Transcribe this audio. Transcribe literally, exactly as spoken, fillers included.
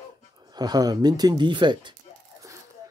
Haha, minting defect.